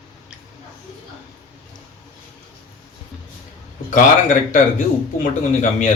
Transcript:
காரம் கரெக்டாக இருக்குது, உப்பு மட்டும் கொஞ்சம் கம்மியாக.